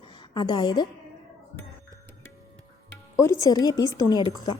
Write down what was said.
അതായത് ഒരു ചെറിയ പീസ് തുണി എടുക്കുക.